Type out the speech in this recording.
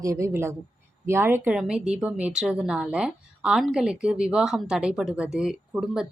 ஆகியவை விலகும். வியாழக்கிழமை தீபம் ஏற்றுறதுனால ஆண்களுக்கு விவாகம் தடைபடுவது, குடும்ப.